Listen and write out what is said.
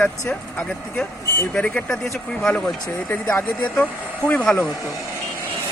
যাচ্ছে আগের থেকে। এই ব্যারিকেডটা দিয়েছে, খুবই ভালো করছে। এটা যদি আগে দিয়ে তো খুবই ভালো হতো।